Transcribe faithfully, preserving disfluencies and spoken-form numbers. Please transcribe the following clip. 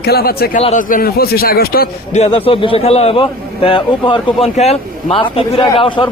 খেলা পাচ্ছে। খেলাটা পঁচিশে আগস্ট দুই হাজার চব্বিশে খেলা হবো। তা উপহার কুপন খেল, মাছ পিঁপড়া গাঁও।